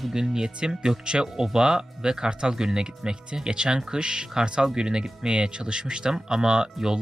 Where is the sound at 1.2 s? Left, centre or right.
Centre.